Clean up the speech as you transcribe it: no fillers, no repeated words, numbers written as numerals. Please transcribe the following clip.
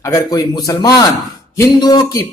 अगर कोई मुसलमान हिंदुओं की